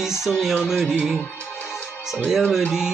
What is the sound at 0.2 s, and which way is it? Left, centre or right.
Music, centre.